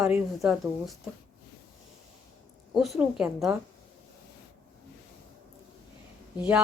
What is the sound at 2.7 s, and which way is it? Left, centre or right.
Speech, centre.